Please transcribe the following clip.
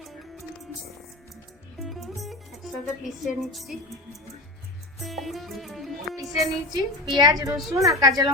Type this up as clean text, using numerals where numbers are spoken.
একসাথে পিষে নিচ্ছি। পিষে নিচ্ছি পেঁয়াজ, রসুন আর কাঁচা।